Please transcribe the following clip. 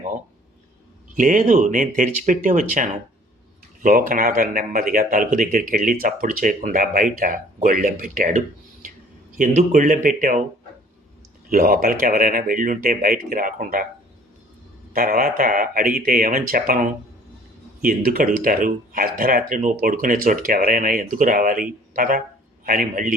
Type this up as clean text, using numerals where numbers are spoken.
లేదు, నేను తెరిచిపెట్టే వచ్చాను. లోకనాథం నెమ్మదిగా తలుపు దగ్గరికి వెళ్ళి చప్పుడు చేయకుండా బయట గొళ్ళెం పెట్టాడు. ఎందుకు గొళ్ళెం పెట్టావు? లోపలికి ఎవరైనా వెళ్ళుంటే బయటికి రాకుండా. తర్వాత అడిగితే ఏమని చెప్పను? ఎందుకు అడుగుతారు? అర్ధరాత్రి నువ్వు పడుకునే చోటుకి ఎవరైనా ఎందుకు రావాలి? పద అని మళ్ళీ.